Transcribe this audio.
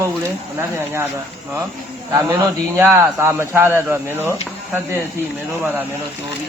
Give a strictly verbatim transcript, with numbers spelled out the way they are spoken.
ဟုတ်ဘူးလေမနက်ဖြန်ညတော့နော်ဒါမင်းတို့ဒီညစာမချတဲ့အတွက်မင်းတို့ဆက်တဲ့အထိမင်းတို့ဘာသာမင်းတို့ကြိုပြီး။